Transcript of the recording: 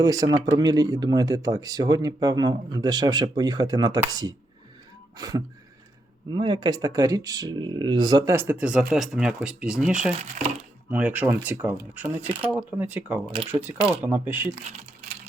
Дивилися на промілі і думаєте, так, сьогодні, певно, дешевше поїхати на таксі. Ну, якась така річ. Затестити затестим якось пізніше. Ну, якщо вам цікаво. Якщо не цікаво, то не цікаво. А якщо цікаво, то напишіть.